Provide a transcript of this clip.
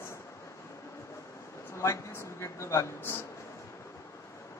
So like this you get the values.